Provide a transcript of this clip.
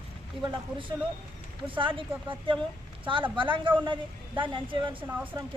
ఇవాళ పురుషాధిపత్యము చాలా బలంగా ఉన్నది. దాన్ని అణచివేయాల్సిన అవసరం.